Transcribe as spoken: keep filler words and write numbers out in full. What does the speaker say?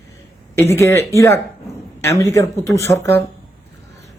এদিকে ইরাক আমেরিকার পুতুল সরকার।